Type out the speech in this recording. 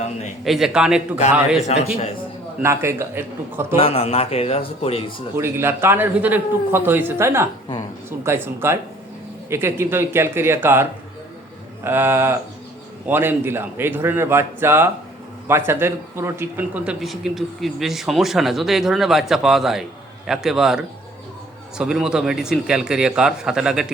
নেই। এই যে কান একটু ঘা কানে একটু হয়েছে দেখি, সমস্যা হয়েছে। নাকে একটু ক্ষত। না না, নাকে এটা হচ্ছে পড়ে গেছিল। পড়ে গেল, আর কানের ভিতরে একটু ক্ষত হয়েছে, তাই না? হুম। চুলকায় চুলকায়। একে কিন্তু আমি ক্যালকেরিয়া কার 1 M দিলাম। এই ধরনের বাচ্চাদের পুরো ট্রিটমেন্ট করতে বেশি কিন্তু বেশি সমস্যা না, যদি এই ধরনের বাচ্চা পাওয়া যায়। একেবার ছবির মতো medicine calcarea carb, সাথে লাগে।